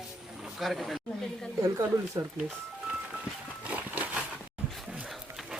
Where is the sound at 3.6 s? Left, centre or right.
Right.